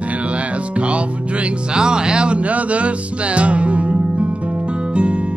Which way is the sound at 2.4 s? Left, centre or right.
Right.